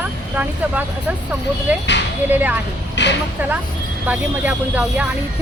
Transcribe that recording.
राणीचं बाग असं संबोधले गेलेले आहे. तर मग चला, बागेमध्ये आपण जाऊया आणि इथे.